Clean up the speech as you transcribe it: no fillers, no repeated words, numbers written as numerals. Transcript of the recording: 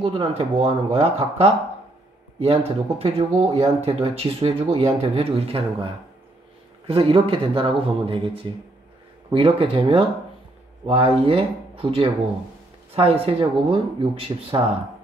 친구들한테 뭐 하는 거야? 각각 얘한테도 곱해주고 얘한테도 지수해주고 얘한테도 해주고 이렇게 하는 거야. 그래서 이렇게 된다라고 보면 되겠지. 그럼 이렇게 되면 y의 9제곱, 4의 세제곱은 64.